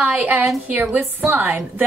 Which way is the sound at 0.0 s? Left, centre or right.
Right.